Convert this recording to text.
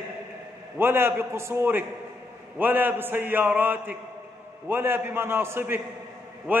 ولا بقصورك ولا بسياراتك ولا بمناصبك.